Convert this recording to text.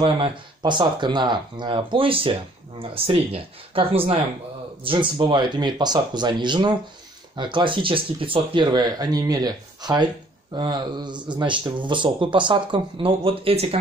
Называемая посадка на поясе средняя. Как мы знаем, джинсы бывают, имеют посадку заниженную. Классические 501 они имели high, значит, высокую посадку. Но вот эти